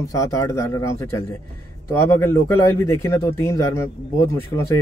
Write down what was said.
7-8 हज़ार आराम से चल जाए। तो आप अगर लोकल ऑयल भी देखें ना तो 3000 में बहुत मुश्किलों से।